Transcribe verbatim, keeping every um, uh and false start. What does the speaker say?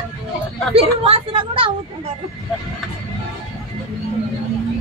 తిరువాసన కూడా అమ్ముతున్నారు.